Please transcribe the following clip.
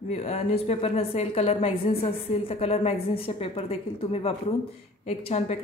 Newspaper नसेल, colour magazines असतील तर कलर मॅगझिन्सचे पेपर देखील तुम्ही वापरून एक छानपैकी.